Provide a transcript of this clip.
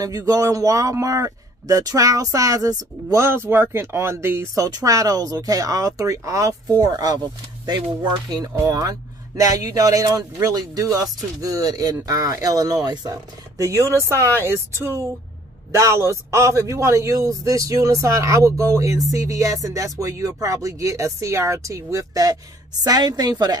If you go in Walmart, the trial sizes was working on these, so try those, okay? All three, all four of them, they were working on. Now, you know they don't really do us too good in Illinois. So the Unison is $2 off. If you want to use this Unison, I would go in CVS, and that's where you'll probably get a CRT with that. Same thing for the